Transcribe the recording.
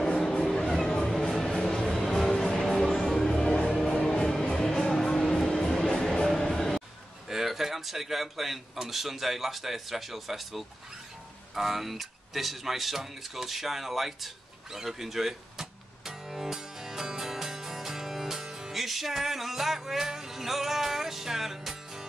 Okay, I'm Terry Gray. I'm playing on the Sunday, last day of Threshold Festival, and this is my song. It's called Shine a Light. I hope you enjoy it. You shine a light when there's no light shining.